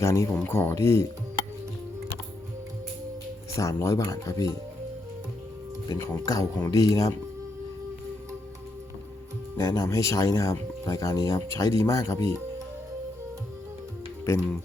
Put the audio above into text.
การนี้ผมขอที่ 300 บาทครับพี่ เป็นของเก่าของดีนะครับ แนะนำให้ใช้นะครับ รายการนี้ครับใช้ดีมากครับพี่ เป็น